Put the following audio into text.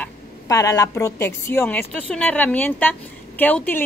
Para la protección. Esto es una herramienta que utilizo.